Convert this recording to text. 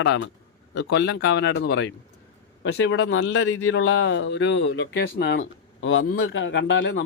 അത് കൊല്ലം കാവനാടെന്ന് പറയും. പക്ഷേ ഇവിടെ നല്ല രീതിയിലുള്ള ഒരു ലൊക്കേഷനാണ്. വന്ന് കണ്ടാലേ.